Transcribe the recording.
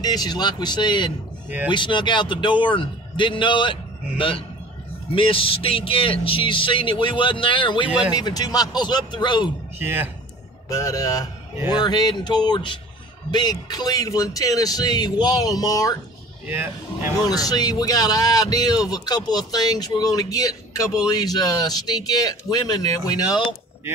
Dishes, like we said. Yeah. We snuck out the door and didn't know it, but Miss Stinkette, she's seen that we wasn't there, and we wasn't even 2 miles up the road. Yeah. But we're heading towards big Cleveland, Tennessee Walmart. Yeah. We're going to see, we got an idea of a couple of things we're going to get, a couple of these Stinkette women that we know.